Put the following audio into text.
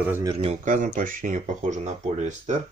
Размер не указан, по ощущению похоже на полиэстер.